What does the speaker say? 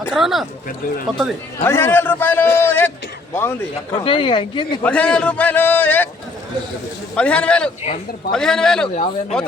కొత్తది. 15,000 రూపాయలు. బాగుంది. 15,000 రూపాయలు. 15,000, 15,000.